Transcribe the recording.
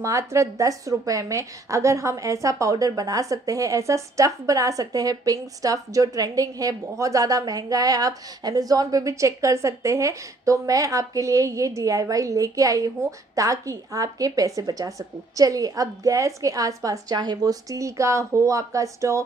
मात्र 10 रुपए में अगर हम ऐसा पाउडर बना सकते हैं, ऐसा स्टफ़ बना सकते हैं, पिंक स्टफ़ जो ट्रेंडिंग है, बहुत ज़्यादा महंगा है, आप अमेज़ॉन पे भी चेक कर सकते हैं। तो मैं आपके लिए ये DIY लेके आई हूँ ताकि आपके पैसे बचा सकूँ। चलिए अब गैस के आसपास, चाहे वो स्टील का हो आपका स्टोव।